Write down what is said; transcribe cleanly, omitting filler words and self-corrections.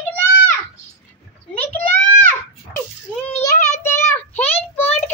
निकला निकला, ये है तेरा हेडबोर्ड।